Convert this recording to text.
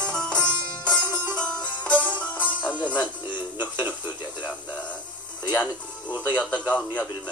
Həm də mən nöqtə-nöqtə öyrədirəm də. Yəni orada yadda qalmaya bilməz.